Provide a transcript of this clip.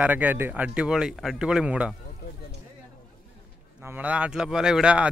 ആയിട്ട് അടിപൊളി അടിപൊളി മൂടാണ്. നമ്മുടെ നാട്ടിലെ പോലെ ഇവിടെ.